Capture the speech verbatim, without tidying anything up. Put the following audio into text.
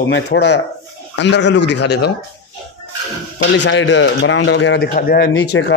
मैं थोड़ा अंदर का लुक दिखा देता हूँ। परली साइड बरामदा वगैरह दिखा दिया है, नीचे का।